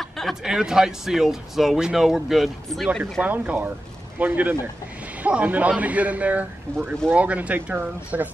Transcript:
It's airtight sealed, so we know we're good. It'd be like a clown car. Logan, get in there. And then I'm going to get in there. We're all going to take turns. It's like a